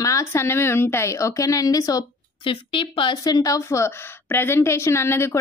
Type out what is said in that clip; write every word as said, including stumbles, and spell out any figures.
Marks అనేవి ఉంటాయి. ఓకేనండి. So fifty percent of presentation అన్నది కూడా.